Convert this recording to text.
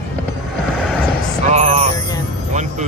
Oh, one food.